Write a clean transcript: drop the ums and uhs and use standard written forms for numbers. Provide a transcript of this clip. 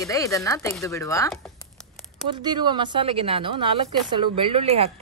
ಇದೆ, ಇದನ್ನ ತೆಗೆದು ಬಿಡುವ. ಹುರಿದಿರುವ ಮಸಾಲೆಗೆ ನಾನು 4 ಎಸಳು ಬೆಳ್ಳುಳ್ಳಿ ಹಾಕ್ತಾ.